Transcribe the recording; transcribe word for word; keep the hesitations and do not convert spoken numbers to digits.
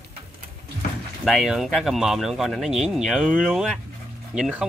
Đây cá cơm mồm này con coi nè, nó nhuyễn nhừ luôn á, nhìn không.